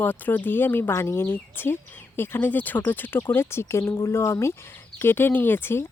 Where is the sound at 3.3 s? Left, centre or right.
Left.